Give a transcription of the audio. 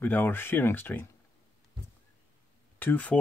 With our shearing strain. 2, 4.